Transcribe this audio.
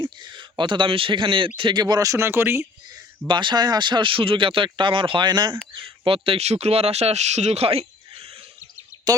অর্থাৎ আমি সেখানে থেকে পড়াশোনা করি। বাসায় আসার সুযোগ এত একটা আমার হয় না, প্রত্যেক শুক্রবার আসার সুযোগ হয়। তবে।